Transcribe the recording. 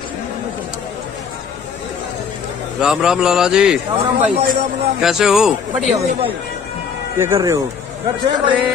राम राम लाला जी। राम राम भाई। कैसे हो? बढ़िया भाई। क्या कर रहे हो? अरे।